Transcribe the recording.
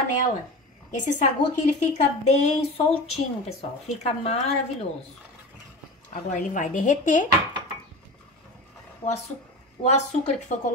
Panela. Esse sagu aqui, ele fica bem soltinho, pessoal. Fica maravilhoso. Agora ele vai derreter. O açúcar que foi colocado.